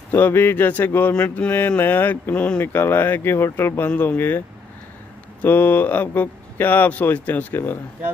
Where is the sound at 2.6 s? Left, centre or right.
Left.